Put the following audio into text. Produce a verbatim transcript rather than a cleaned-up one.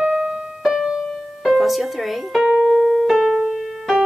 Cross your three.